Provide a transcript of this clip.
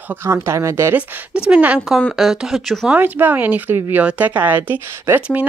Programmes تاع المدارس. نتمنى انكم تروحوا تشوفوهم، يتباعوا يعني في ال bibliothèque عادي باثمنه.